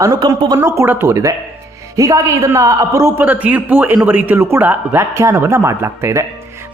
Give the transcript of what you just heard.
ಅನುಕಂಪವನ್ನು ಕೂಡ ತೋರಿದೆ. ಹೀಗಾಗಿ ಇದನ್ನ ಅಪರೂಪದ ತೀರ್ಪು ಎನ್ನುವ ರೀತಿಯಲ್ಲೂ ಕೂಡ ವ್ಯಾಖ್ಯಾನವನ್ನ ಮಾಡಲಾಗ್ತಾ ಇದೆ.